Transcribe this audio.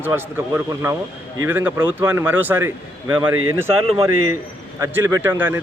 కోరుకుంటున్నాము. ఈ విధంగా ప్రభుత్వాన్ని మరోసారి మరి ఎన్నిసార్లు మరి అర్జీలు పెట్టాం కానీ.